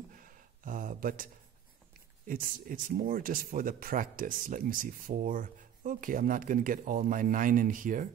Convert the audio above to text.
But it's more just for the practice. Let me see, 4. Okay, I'm not going to get all my 9 in here.